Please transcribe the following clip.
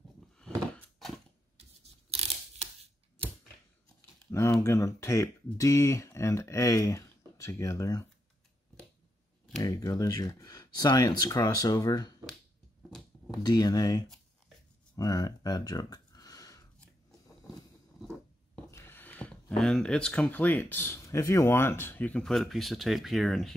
Now I'm going to tape D and A together. There you go. There's your science crossover. DNA. All right, bad joke. And it's complete. If you want, you can put a piece of tape here and here.